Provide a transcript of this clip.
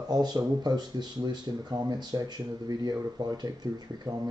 Also, we'll post this list in the comment section of the video. It'll probably take 2 or 3 comments.